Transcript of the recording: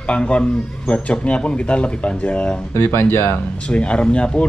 Pangkon buat joknya pun kita lebih panjang. Lebih panjang. Swing armnya pun